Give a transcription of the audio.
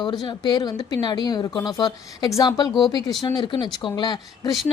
Original பேர் வந்து பின்னாடியும் இருக்கணும். ஃபார் எக்ஸாம்பிள் கோபி கிருஷ்ணன் இருக்குன்னு வச்சுக்கோங்களேன். கிருஷ்ணன்.